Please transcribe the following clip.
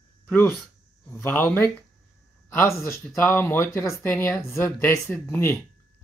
плюс Валмек, аз защитавам моите растения за 10 дни.